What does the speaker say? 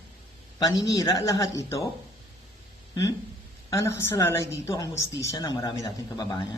Paninira lahat ito? Ang nakasalalay dito ang hustisya ng marami nating kababayan.